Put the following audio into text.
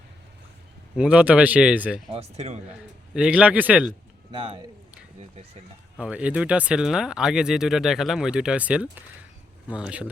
মুদাও তো ভাই সে হয়েছে। অস্থির মজা। এগুলা কি সেল? না, এটা সেল না। ও, এই দুইটা সেল না, আগে যে দুইটা দেখালাম ওই দুইটা সেল। মাশাআল্লাহ।